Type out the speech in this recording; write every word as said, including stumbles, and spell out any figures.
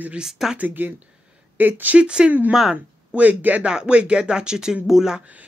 Restart again. A cheating man wey get that, wey get that cheating bola.